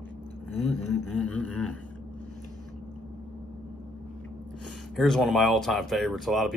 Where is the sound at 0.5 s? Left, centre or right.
Centre.